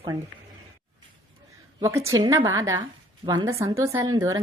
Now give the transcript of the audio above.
ఒక చిన్న బాధ 100 సంతోషాలను దూరం.